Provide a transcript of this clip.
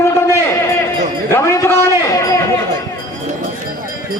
ఉంటుంది, గమనించుకోవాలి.